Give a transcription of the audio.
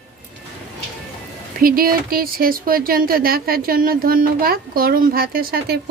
ভিডিওটি শেষ পর্যন্ত দেখার জন্য ধন্যবাদ। গরম ভাতের সাথে।